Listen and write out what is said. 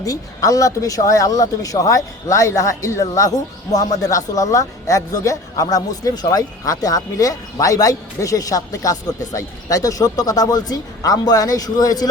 দিই, আল্লাহ তুমি সহায়, আল্লাহ তুমি সহায়, লা ইলাহা ইল্লাল্লাহু মুহাম্মাদের রাসূল আল্লাহ। একযোগে আমরা মুসলিম সবাই হাতে হাত মিলিয়ে ভাই ভাই দেশের স্বার্থে কাজ করতে চাই। তাই তো সত্য কথা বলছি, আমবয়ানেই শুরু হয়েছিল।